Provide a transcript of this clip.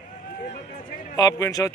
आपको इंशाअल्लाह।